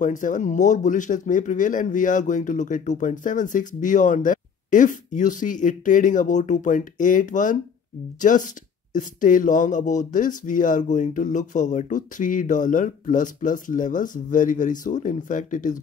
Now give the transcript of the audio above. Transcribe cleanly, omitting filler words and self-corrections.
2.7, more bullishness may prevail and we are going to look at 2.76. Beyond that, if you see it trading above 2.81, just stay long about this. We are going to look forward to $3 plus plus levels very, very soon. In fact, it is